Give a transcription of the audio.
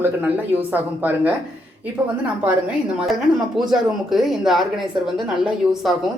உங்களுக்கு நல்லா யூஸ் ஆகும் பாருங்கள். இப்போ வந்து நான் பாருங்கள், இந்த மாதிரி நம்ம பூஜா ரூமுக்கு இந்த ஆர்கனைசர் வந்து நல்லா யூஸ் ஆகும்.